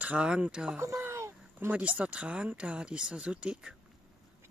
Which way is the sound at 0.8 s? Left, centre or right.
Right.